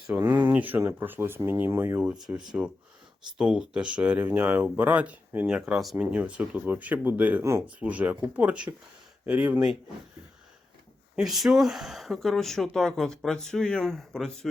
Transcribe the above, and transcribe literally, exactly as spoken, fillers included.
Все, ну, нічого не прийшлось мені мою цю всю стол, те, що я рівняю, убирати. Він якраз мені ось тут вообще буде, ну, служить як упорчик рівний. І все. Коротше, отак от працюємо, працюємо.